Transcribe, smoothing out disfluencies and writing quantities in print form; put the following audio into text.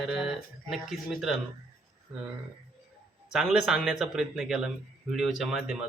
तर नक्कीच मित्रांनो, चांगलं सांगण्याचा प्रयत्न केला मी व्हिडिओच्या माध्यमातून.